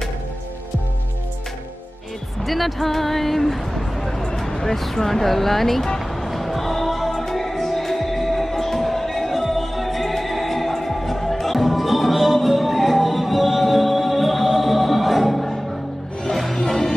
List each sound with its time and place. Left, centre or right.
2.4 s speech: centre
4.4 s vehicle: centre
4.7 s speech: centre
5.9 s music: centre
16.6 s music: centre